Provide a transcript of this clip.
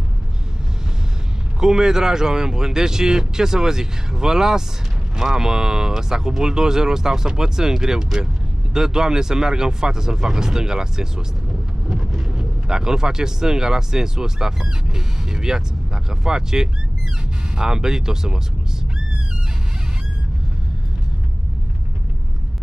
Cum e, dragi oameni buni? Deci, ce să vă zic? Vă las. Mamă, ăsta cu buldozerul ăsta o să pățăm greu cu el. Dă, Doamne, să meargă în față, să nu facă stânga la sensul ăsta. Dacă nu face stânga la sensul ăsta, e viață. Dacă face, am belit, o să mă scuz.